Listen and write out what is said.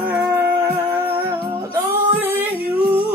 Only you.